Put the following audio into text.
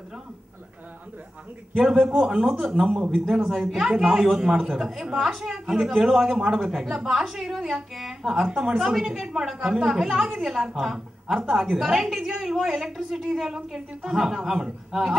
ಅಂದ್ರೆ ಹಂಗೆ ಕೇಳಬೇಕು ಅನ್ನೋದು ನಮ್ಮ ವಿಜ್ಞಾನ ಸಾಹಿತ್ಯಕ್ಕೆ ನಾವು ಇವತ್ತು ಮಾಡ್ತಾ ಇರೋದು. ಭಾಷೆ ಯಾಕೆ? ಹಂಗೆ ಕೇಳುವ ಹಾಗೆ ಮಾಡಬೇಕಾಗಿದೆ. ಭಾಷೆ ಇರೋದು ಯಾಕೆ? ಅರ್ಥ ಮಾಡಿ ಕಮ್ಯುನಿಕೇಟ್ ಮಾಡಕ್. ಅರ್ಥ ಎಲ್ಲ ಆಗಿದೆಯಲ್ಲ, ಅರ್ಥ ಅರ್ಥ ಆಗಿದೆ. ಕರೆಂಟ್ ಇದೆಯೋ ಇಲ್ವೋ, ಎಲೆಕ್ಟ್ರಿಸಿಟಿ ಇದೆಯೋ ಇಲ್ವೋ ಅಂತ ಕೇಳ್ತಿರ್ತಾನೆ ನಾವು. ಮೇಡಮ್.